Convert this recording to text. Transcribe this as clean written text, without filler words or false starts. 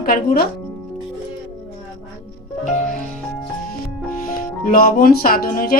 লঙ্কার গুঁড়ো, লবণ স্বাদ অনুযায়ী।